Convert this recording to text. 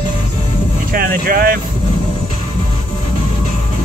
You trying to drive?